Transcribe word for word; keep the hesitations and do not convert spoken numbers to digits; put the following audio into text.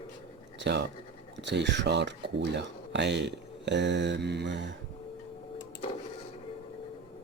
Ця, цей шар, куля. Ай, ем...